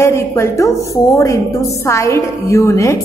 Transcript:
Equal to 4 into side units.